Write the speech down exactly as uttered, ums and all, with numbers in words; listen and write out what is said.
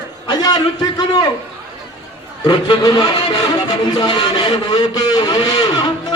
అయ్యా రుచికులు. రుచికులు అందరూ గమనించాలి, నీళ్ళు పోయొద్దు.